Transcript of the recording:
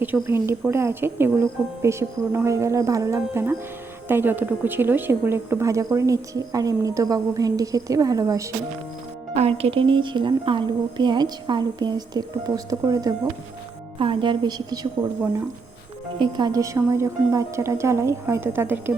কিছু ভেন্ডি পড়ে আছে, যেগুলো খুব বেশি পুরনো হয়ে গেলে আর ভালো লাগবে না, তাই যতটুকু ছিল সেগুলো একটু ভাজা করে নিচ্ছি। আর এমনিতেও বাবু ভেন্ডি খেতে ভালোবাসে। আর কেটে নিয়েছিলাম আলু ও পেঁয়াজ। আলু পেঁয়াজ দিয়ে একটু পোস্ত করে দেবো। আজ আর বেশি কিছু করব না। এই কাজের সময় যখন বাচ্চারা জ্বালায় হয়তো তাদেরকে।